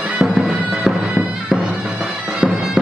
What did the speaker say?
(no speech)